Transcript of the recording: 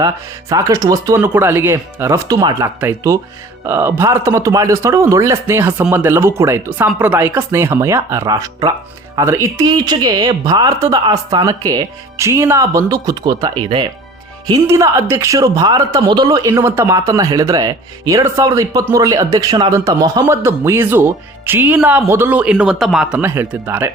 ಸಾಕಷ್ಟು ವಸ್ತುವನ್ನು ಕೂಡ ಅಲ್ಲಿಗೆ ರಫ್ತು ಮಾಡಲಾಗ್ತಾ ಇತ್ತು. ಭಾರತ ಮತ್ತು ಮಾಲ್ಡೀವ್ಸ್ ನಡುವೆ ಒಂದು ಒಳ್ಳೆ ಸ್ನೇಹ ಸಂಬಂಧ ಎಲ್ಲವೂ ಕೂಡ ಇತ್ತು. ಸಾಂಪ್ರದಾಯಿಕ ಸ್ನೇಹಮಯ ರಾಷ್ಟ್ರ. ಆದರೆ ಇತ್ತೀಚೆಗೆ ಭಾರತದ ಆ ಸ್ಥಾನಕ್ಕೆ ಚೀನಾ ಬಂದು ಕುತ್ಕೋತಾ ಇದೆ. ಹಿಂದಿನ ಅಧ್ಯಕ್ಷರು ಭಾರತ ಮೊದಲು ಎನ್ನುವಂಥ ಮಾತನ್ನ ಹೇಳಿದ್ರೆ, 2023ರಲ್ಲಿ ಅಧ್ಯಕ್ಷನಾದಂಥ ಮೊಹಮ್ಮದ್ ಮುಯಿಜು ಚೀನಾ ಮೊದಲು ಎನ್ನುವಂಥ ಮಾತನ್ನ ಹೇಳ್ತಿದ್ದಾರೆ.